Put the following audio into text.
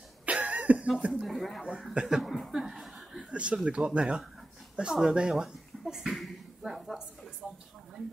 Not for another hour. It's 7 o'clock now. Less than an hour. Well, that's if it's on time.